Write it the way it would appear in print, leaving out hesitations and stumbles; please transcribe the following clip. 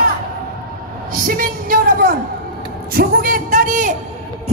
시민 여러분, 조국의 딸이.